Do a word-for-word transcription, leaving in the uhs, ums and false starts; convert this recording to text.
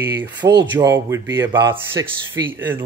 The full job would be about six feet in.